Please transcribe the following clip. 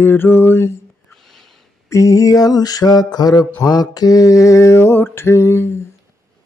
রই, পিয়াল শাখার ফাঁকে ওঠে।